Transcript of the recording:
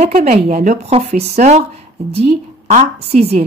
كما هي. Le professeur dit à ses.